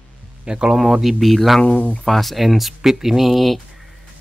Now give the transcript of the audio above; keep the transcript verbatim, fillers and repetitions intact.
Ya, kalau mau dibilang Fast and Speed ini.